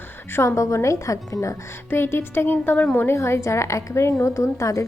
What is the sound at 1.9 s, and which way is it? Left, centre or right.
A woman's voice, left.